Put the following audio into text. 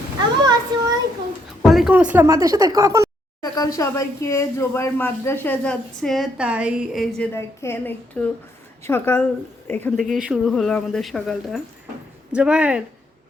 আম্মু, আসসালামু আলাইকুম। ওয়ালাইকুম আসসালাম। মাদ্রাসাতে কখন? সকাল সবাইকে। জোবাইর মাদ্রাসায় যাচ্ছে, তাই এই যে দেখেন একটু সকাল এখান থেকেই শুরু হলো আমাদের সকালটা। জোবাইর।